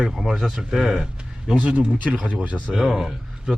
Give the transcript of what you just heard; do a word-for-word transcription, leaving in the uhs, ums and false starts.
방문하셨을 때 영수증 뭉치를 가지고 오셨어요. 예, 예. 그리고